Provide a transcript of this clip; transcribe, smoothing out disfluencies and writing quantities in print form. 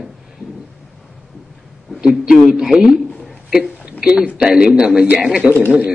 Tôi chưa thấy cái tài liệu nào mà giảng cái chỗ này nó.